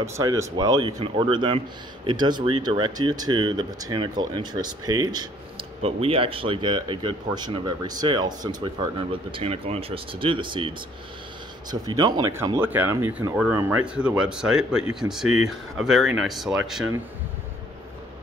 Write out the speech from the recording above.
Website as well. You can order them. It does redirect you to the Botanical Interest page, but we actually get a good portion of every sale since we partnered with Botanical Interest to do the seeds. So if you don't want to come look at them, you can order them right through the website, but you can see a very nice selection.